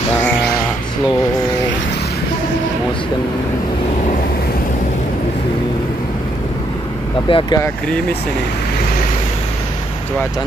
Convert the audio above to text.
Kita slow motion di sini. Tapi agak gerimis ini. Cuacanya.